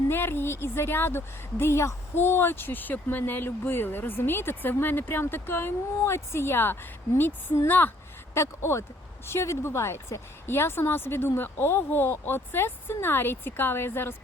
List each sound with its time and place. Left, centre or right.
0.1 s a woman's voice: left
7.7 s a sound: left
8.4 s a woman's voice: left